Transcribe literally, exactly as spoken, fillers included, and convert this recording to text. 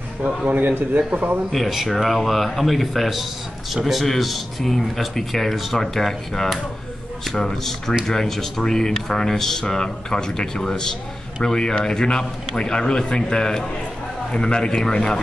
Well, you want to get into the deck profile then? Yeah, sure. I'll uh, I'll make it fast. So this is Team S B K. This is our deck. Uh, so it's three dragons, just three Infernus. Uh, card's ridiculous. Really, uh, if you're not like, I really think that in the metagame right now, if